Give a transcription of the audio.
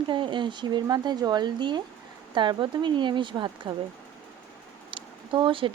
শিবের মাথায় জল দিয়ে তারপর তুমি নিরামিষ ভাত খাবে। তো সেটা।